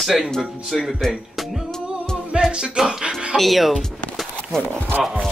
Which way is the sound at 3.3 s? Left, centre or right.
Centre.